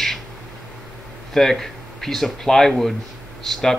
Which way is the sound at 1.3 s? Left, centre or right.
Centre.